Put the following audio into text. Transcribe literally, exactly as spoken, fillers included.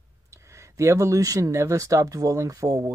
The evolution never stopped rolling forward.